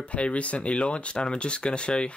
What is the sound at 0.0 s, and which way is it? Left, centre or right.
Speech, left.